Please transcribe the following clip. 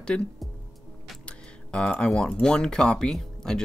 I want one copy.